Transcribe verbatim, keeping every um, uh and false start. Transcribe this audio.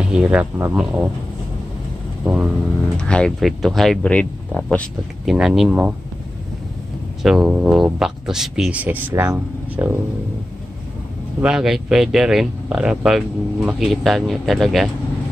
Mahirap mamuo kung hybrid to hybrid, tapos pag tinanim mo, so back to species lang. So bagay, pwede rin para pag makita nyo talaga.